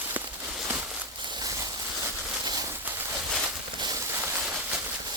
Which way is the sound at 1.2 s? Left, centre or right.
Right.